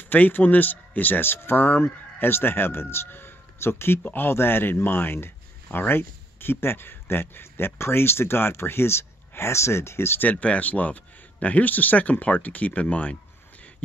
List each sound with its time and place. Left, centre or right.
0.1 s speech: left
4.0 s speech: left
10.2 s speech: left